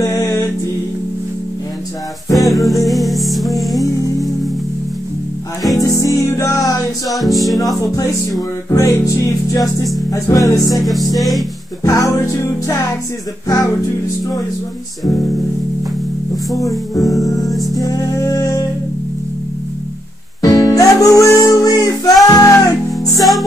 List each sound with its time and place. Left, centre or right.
0.0 s music: left
2.3 s music: centre
5.8 s music: left
7.1 s music: centre
7.8 s music: left
10.9 s music: centre
11.8 s music: left
16.5 s music: left
17.5 s music: centre
17.7 s music: left
20.4 s music: left